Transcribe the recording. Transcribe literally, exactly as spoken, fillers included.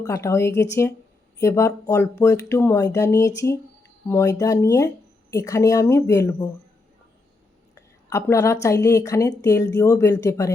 কাটা হয়ে গেছে। এবার অল্প একটু ময়দা নিয়েছি, ময়দা নিয়ে এখানে আমি বেলবো। আপনারা চাইলে এখানে তেল দিয়েও বেলতে পারেন।